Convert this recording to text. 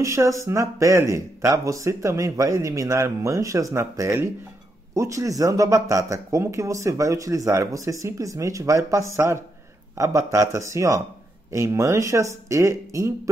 Manchas na pele, tá? Você também vai eliminar manchas na pele utilizando a batata. Como que você vai utilizar? Você simplesmente vai passar a batata assim, ó, em manchas e